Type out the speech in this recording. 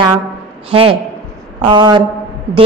है और।